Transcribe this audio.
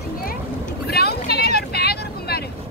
Brown colour ஒரு back இருக்கும் பாரு.